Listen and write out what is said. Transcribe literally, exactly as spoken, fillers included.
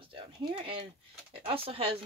Down here, and it also has